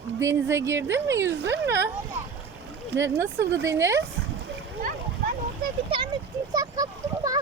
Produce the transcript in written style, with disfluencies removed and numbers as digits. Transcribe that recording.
Denize girdin mi, yüzdün mü? Nasıldı deniz? Ben orada bir tane timsah kaplumbağa.